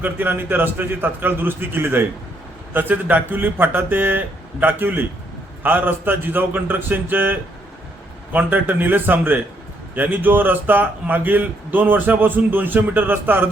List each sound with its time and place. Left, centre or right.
0.0 s a man's voice: right